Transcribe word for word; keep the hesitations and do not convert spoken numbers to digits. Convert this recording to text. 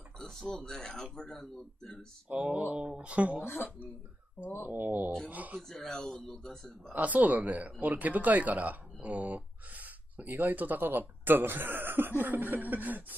そうね、油乗ってるし。あー。うん。おー。毛むくじゃらを抜かせば。あ、そうだね。俺毛深いから。うん。意外と高かったな。